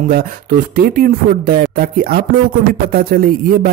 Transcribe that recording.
तो stay tuned for that, ताकि आप लोगों को भी पता चले ये।